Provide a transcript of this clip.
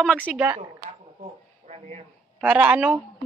Magsiga. Para ano?